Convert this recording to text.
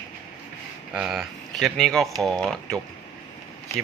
เคสนี้ก็ขอจบ